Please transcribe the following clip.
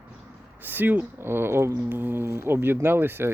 Сіл об'єдналися.